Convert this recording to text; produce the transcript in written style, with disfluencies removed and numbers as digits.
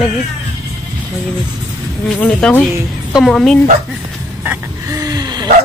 Lagi. Maginis. Ulit ako. Kamu amin.